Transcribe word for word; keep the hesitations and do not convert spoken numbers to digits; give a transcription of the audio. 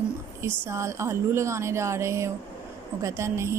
इस साल आलू लगाने जा रहे हो? वो कहता है, नहीं।